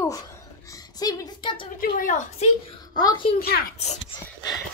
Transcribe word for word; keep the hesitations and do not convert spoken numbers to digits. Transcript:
See, we just got the Victory Royale. See? All King Cats.